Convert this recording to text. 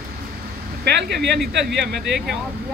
पहल के विया नीता विया, मैं देख आऊँ।